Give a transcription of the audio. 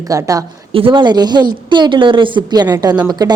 കേട്ടോ. ഇത് വളരെ ഹെൽത്തി ആയിട്ടുള്ള ഒരു റെസിപ്പിയാണ് കേട്ടോ. നമുക്ക്.